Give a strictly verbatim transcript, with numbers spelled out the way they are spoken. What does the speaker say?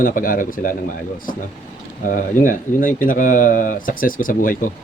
Napag-aral ko sila ng maayos, no? Ah, yun nga, yun na yung pinaka-success ko sa buhay ko.